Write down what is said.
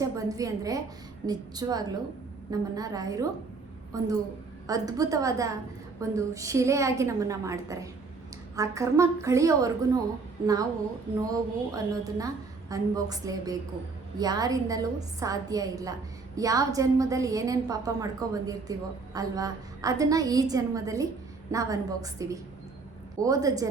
ಬಂದ್ವಿ ಅಂದರೆ ನಿಜವಾಗ್ಲೂ ನಮ್ಮನ್ನು ರಾಯರು ಒಂದು ಅದ್ಭುತವಾದ ಒಂದು ಶಿಲೆಯಾಗಿ ನಮ್ಮನ್ನು ಮಾಡ್ತಾರೆ. ಆ ಕರ್ಮ ಕಳಿಯೋವರೆಗೂ ನಾವು ನೋವು ಅನ್ನೋದನ್ನು ಅನುಭವಿಸ್ಲೇಬೇಕು. ಯಾರಿಂದಲೂ ಸಾಧ್ಯ ಇಲ್ಲ. ಯಾವ ಜನ್ಮದಲ್ಲಿ ಏನೇನು ಪಾಪ ಮಾಡ್ಕೊ ಬಂದಿರ್ತೀವೋ ಅಲ್ವಾ, ಅದನ್ನು ಈ ಜನ್ಮದಲ್ಲಿ ನಾವು ಅನುಭವಿಸ್ತೀವಿ. ಹೋದ.